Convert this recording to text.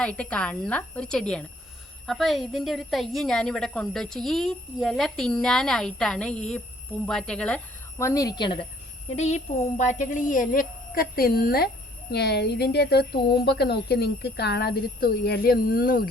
ആയിട്ട് കാണുന്ന ഒരു ചെടിയാണ്. അപ്പോൾ ഇതിന്റെ ഒരു തൈ ഞാനിവിടെ കൊണ്ടുവച്ചു. ഈ ഇല തിന്നാനായിട്ടാണ് ഈ പൂമ്പാറ്റകൾ വന്നിരിക്കണത്. എന്നിട്ട് ഈ പൂമ്പാറ്റകൾ ഈ ഇലയൊക്കെ തിന്ന് ഇതിന്റെ തൂമ്പൊക്കെ നോക്കിയാൽ നിങ്ങൾക്ക് കാണാതിരി ഇലയൊന്നുമില്ല.